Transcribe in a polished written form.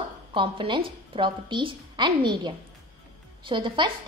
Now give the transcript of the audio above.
components, properties and media. So the first